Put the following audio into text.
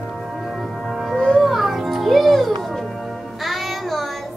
Who are you? I am Oz.